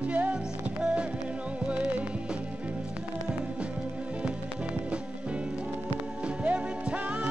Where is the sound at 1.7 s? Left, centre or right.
Right.